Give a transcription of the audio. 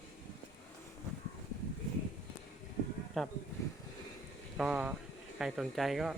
ครับ ก็ใครสนใจก็